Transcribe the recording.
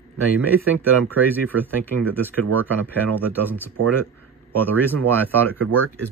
Now you may think that I'm crazy for thinking that this could work on a panel that doesn't support it. Well, the reason why I thought it could work is